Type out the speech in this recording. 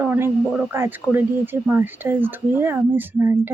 অনেক বড় কাজ করে দিয়েছে। মাছ টাছ ধুয়ে আমি স্নানটা।